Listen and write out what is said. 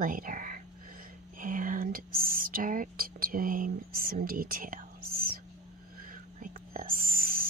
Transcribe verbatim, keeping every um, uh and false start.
Later and start doing some details like this.